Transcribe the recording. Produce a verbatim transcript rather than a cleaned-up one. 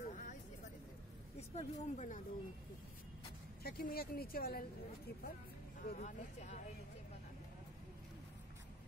इस पर भी ओम बना दो, ओम छठी मैया के नीचे वाला अथी पर, वेदी पर। नीचे नीचे बना।